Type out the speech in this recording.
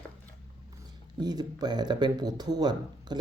28จะเป็นปู่ทวดเขา